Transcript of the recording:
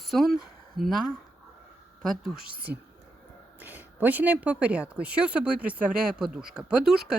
Сон на подушці. Почнемо по порядку. Що собою представляє подушка? Подушка.